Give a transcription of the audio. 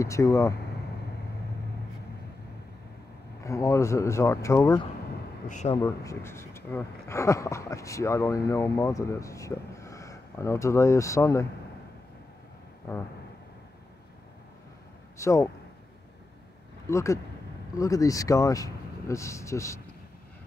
To what is it? Is October? December? September? I don't even know what month it is. Shit. I know today is Sunday. So look at these skies. It's just.